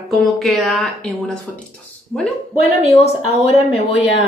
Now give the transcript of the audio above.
Cómo queda en unas fotitos. Bueno amigos, ahora me voy a